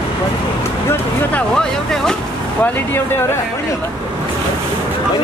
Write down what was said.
यो त हो, एउटै हो, क्वालिटी एउटै हो र।